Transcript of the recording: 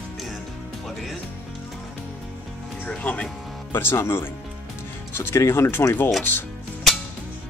And plug it in. You hear it humming, but it's not moving. So it's getting 120 volts.